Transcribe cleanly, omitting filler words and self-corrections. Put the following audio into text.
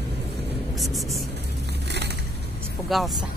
Кс-кс-кс. Испугался.